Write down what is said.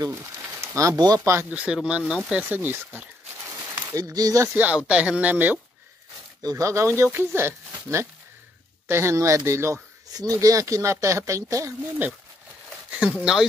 Uma boa parte do ser humano não pensa nisso, cara. Ele diz assim, ah, o terreno não é meu, eu jogo onde eu quiser, né? O terreno não é dele, ó. Se ninguém aqui na terra tem terra, não é meu. Nós